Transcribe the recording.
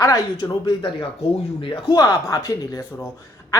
အဲ့ဒါကြီးကိုကျွန်တော်ပရိသတ်တွေကဂုဏ်ယူနေတယ်။အခုကဘာဖြစ်နေလဲဆိုတော့